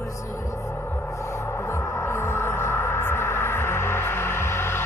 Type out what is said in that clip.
When your heart's not open.